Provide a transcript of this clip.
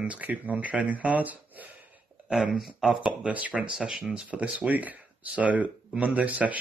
Keeping on training hard. I've got the sprint sessions for this week. So the Monday session.